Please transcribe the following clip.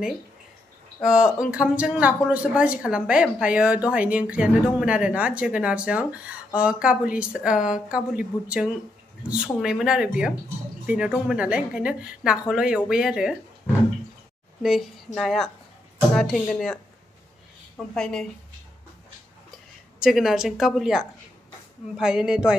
ओंखामजों नाखौल'सो भाजि खालामबाय, ओमफ्रायो दहायनि ओंख्रियानो दंमोन आरोना, जोगोनारजों काबुलि बुटजों संनायमोन आरो बियो, बेनो दंमोन नालाय ओंखायनो नाखौल' एवबाय आरो। नै नाया, ना थेंगोनाया, ओमफ्राय नै जोगोनारजों काबुलिया, ओमफ्राय नै दहाय।